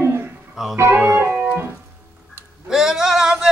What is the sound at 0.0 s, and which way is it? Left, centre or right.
Music, right.